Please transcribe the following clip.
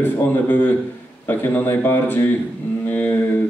One były takie no najbardziej.